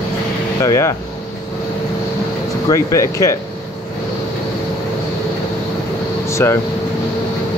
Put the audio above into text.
So yeah, it's a great bit of kit. So.